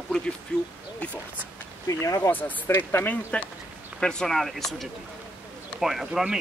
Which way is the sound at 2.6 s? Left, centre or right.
Left.